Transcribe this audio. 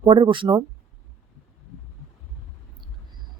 পরের প্রশ্ন,